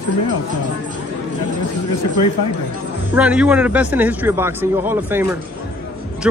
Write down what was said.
So it's a great fight there. Ronnie, you're one of the best in the history of boxing. You're a Hall of Famer.